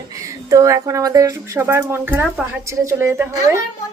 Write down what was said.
তো এখন আমাদের সবার মন খারাপ, পাহাড় ছেড়ে চলে যেতে হবে।